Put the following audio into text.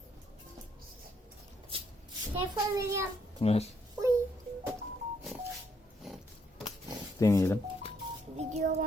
Telefon vereyim. Ver. Uy. Deneyelim. Video.